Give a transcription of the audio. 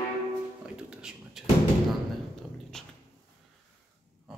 No i tu też macie oryginalne tabliczkę. O.